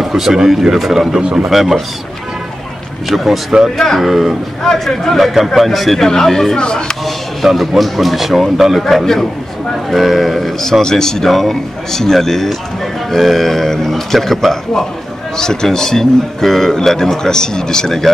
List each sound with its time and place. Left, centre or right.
0.0 s speech: centre
3.1 s speech: centre
3.7 s speech: centre
4.0 s speech: centre
4.6 s speech: centre
5.1 s speech: centre
6.0 s speech: centre
6.6 s speech: left
7.1 s speech: centre
8.8 s speech: centre
11.2 s speech: centre